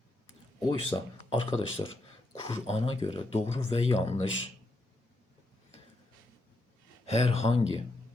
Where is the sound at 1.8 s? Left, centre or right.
Centre.